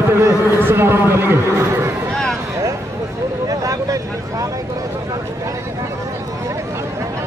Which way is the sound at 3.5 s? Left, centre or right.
Right.